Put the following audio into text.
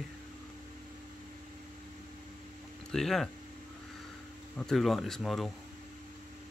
But yeah, I do like this model.